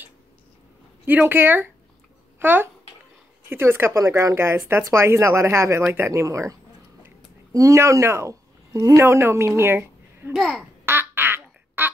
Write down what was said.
You don't care? Huh? He threw his cup on the ground, guys. That's why he's not allowed to have it like that anymore. No, no. No, no, Mimir. Ah, ah, ah.